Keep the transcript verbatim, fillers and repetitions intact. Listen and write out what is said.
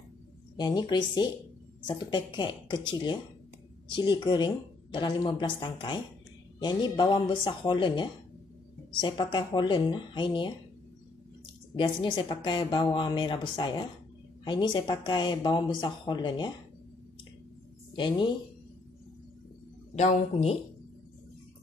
Yang ni kerisik, satu paket kecil ya. Cili kering dalam lima belas tangkai. Yang ni bawang besar Holland ya. Saya pakai Holland hari ni ya. Biasanya saya pakai bawang merah besar ya. Hari ni saya pakai bawang besar Holland ya. Yang ni daun kunyit.